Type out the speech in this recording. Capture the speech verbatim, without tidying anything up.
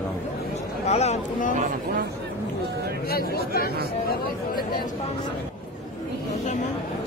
Hvala vam puno. Hvala vam puno. Možemo.